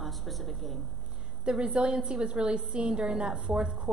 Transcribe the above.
specific game? The resiliency was really seen during that fourth quarter.